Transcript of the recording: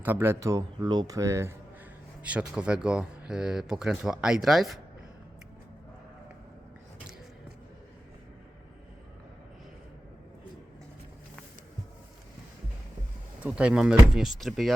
Tabletu lub środkowego pokrętła iDrive. Tutaj mamy również tryby.